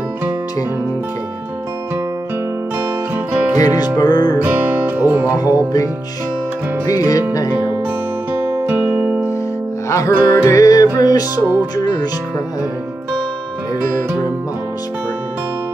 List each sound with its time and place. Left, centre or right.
3.5 s music: left
4.4 s music: right
5.4 s music: left
6.9 s music: left
8.3 s music: right
9.8 s music: left